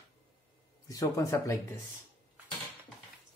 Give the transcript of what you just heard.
This opens up like this.